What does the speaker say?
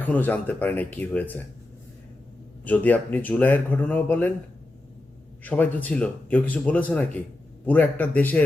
এখনো জানতে পারি না কি হয়েছে। যদি আপনি জুলাইয়ের ঘটনাও বলেন, সবাই তো ছিল, কেউ কিছু বলেছে নাকি? পুরো একটা দেশের।